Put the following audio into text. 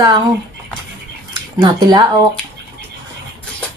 Natilaok.